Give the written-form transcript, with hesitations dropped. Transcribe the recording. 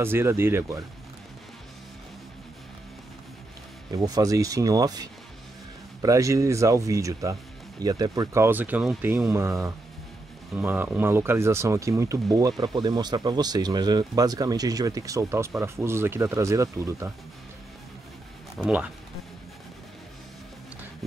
Traseira dele agora. Eu vou fazer isso em off para agilizar o vídeo, tá? E até por causa que eu não tenho uma localização aqui muito boa para poder mostrar para vocês, mas basicamente a gente vai ter que soltar os parafusos aqui da traseira tudo, tá? Vamos lá.